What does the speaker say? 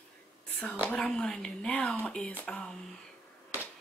So what I'm gonna do now is